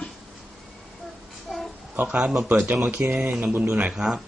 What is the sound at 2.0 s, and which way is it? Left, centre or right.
Speech, right.